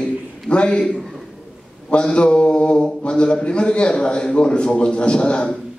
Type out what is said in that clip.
No hay. Cuando la primera guerra del Golfo contra Saddam,